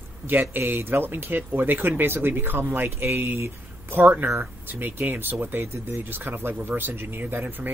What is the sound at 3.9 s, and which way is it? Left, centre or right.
Speech, right.